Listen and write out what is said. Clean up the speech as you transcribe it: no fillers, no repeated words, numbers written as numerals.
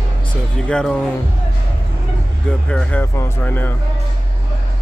So if you got on a good pair of headphones right now,